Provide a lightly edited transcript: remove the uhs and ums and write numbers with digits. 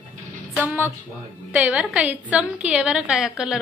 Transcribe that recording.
चमकते बरं का, ही चमकी आहे बरं का या कलर.